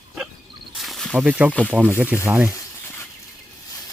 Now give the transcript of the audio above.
Ob peb tsob kaus pos ntawm koj tsis hlav li.